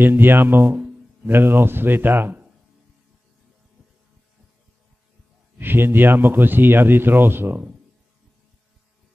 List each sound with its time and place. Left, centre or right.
0.0 s a man's voice: right
5.6 s a man's voice: right